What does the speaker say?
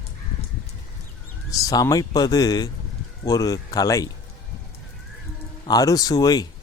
சமைப்பது ஒரு கலை. அறுசுவை.